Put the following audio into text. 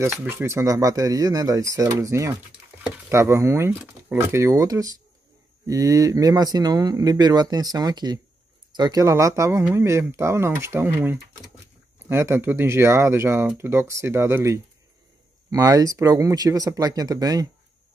A substituição das baterias, né, das células, tava ruim, coloquei outras e mesmo assim não liberou a tensão aqui. Só que ela lá tava ruim mesmo, tava não, estão ruim, né? Tá tudo engiada, já tudo oxidado ali. Mas por algum motivo essa plaquinha também.